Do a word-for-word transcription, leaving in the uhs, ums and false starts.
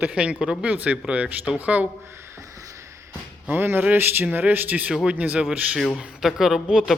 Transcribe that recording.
Тихенько робив цей проект, штовхав. Але нарешті, нарешті сьогодні завершив. Така робота.